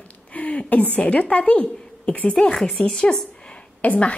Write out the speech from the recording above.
¿En serio, Tati? ¿Existen ejercicios? Es más.